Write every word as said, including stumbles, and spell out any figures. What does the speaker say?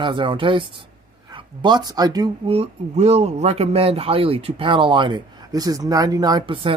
Has their own tastes. But I do will, will recommend highly to panel line it. This is ninety-nine percent.